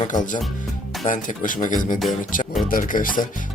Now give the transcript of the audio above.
Kalacağım. Ben tek başıma gezmeye devam edeceğim. Bu arada arkadaşlar.